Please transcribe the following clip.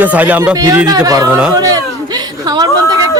চাইলে আমরা ফিরিয়ে দিতে পারবো না। আমার বোন থেকে একটা।